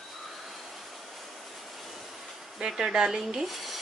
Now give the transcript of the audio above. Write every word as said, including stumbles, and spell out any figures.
Batter डालेंगे।